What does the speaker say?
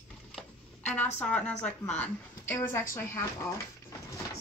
And I saw it and I was like, mine. It was actually half off.